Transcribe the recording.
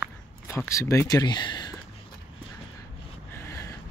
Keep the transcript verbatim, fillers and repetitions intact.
Foxy Bakery.